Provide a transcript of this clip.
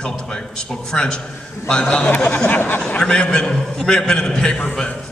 Helped if I spoke French, but there may have been in the paper, but.